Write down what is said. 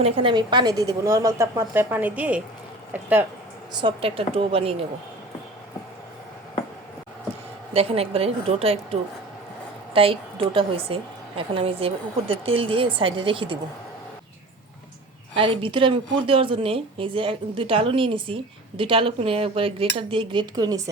এখানে আমি পানি দিয়ে দেবো, নর্মাল তাপমাত্রায় পানি দিয়ে একটা সফট একটা ডো বানিয়ে নেব। দেখেন একবারে ডোটা একটু টাইট ডোটা হয়েছে। এখন আমি যে উপর দিয়ে তেল দিয়ে সাইডে রেখে দেবো। আর এই ভিতরে আমি পুর দেওয়ার জন্যে এই যে দুইটা আলু নিয়ে নিছি, দুইটা আলু একবারে গ্রেটার দিয়ে গ্রেট করে নিছি।